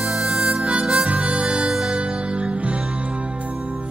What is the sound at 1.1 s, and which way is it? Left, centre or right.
Harmonica, right.